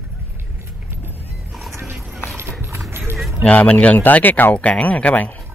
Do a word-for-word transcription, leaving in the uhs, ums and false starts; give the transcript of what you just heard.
Rồi mình gần tới cái cầu cảng rồi các bạn.